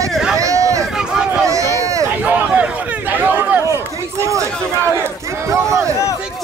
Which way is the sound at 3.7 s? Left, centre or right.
Right.